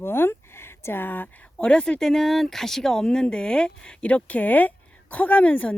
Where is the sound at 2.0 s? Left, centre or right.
Centre.